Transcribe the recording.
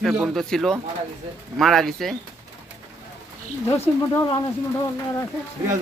বন্ধু ছিল, মারা গেছে। জসিম মন্ডল, আনাস মন্ডল।